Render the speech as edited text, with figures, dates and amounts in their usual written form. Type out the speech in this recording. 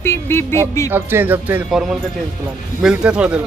अब change formal का change plan. मिलते हैं थोड़ा देर।